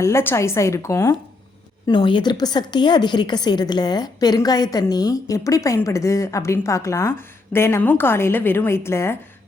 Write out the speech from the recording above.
நல்ல சாய்ஸாக இருக்கும். நோய் எதிர்ப்பு சக்தியை அதிகரிக்க செய்கிறதுல பெருங்காய தண்ணி எப்படி பயன்படுது அப்படின்னு பார்க்கலாம். தினமும் காலையில் வெறும் வயிற்றில்